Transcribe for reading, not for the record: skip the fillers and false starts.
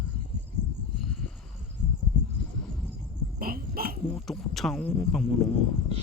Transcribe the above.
Ua rau tshaj paj muag no.